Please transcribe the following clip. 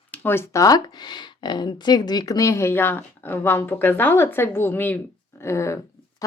Ось так. Цих дві книги я вам показала. Це був мій.